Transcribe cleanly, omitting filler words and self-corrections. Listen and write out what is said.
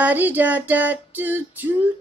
Da da do do.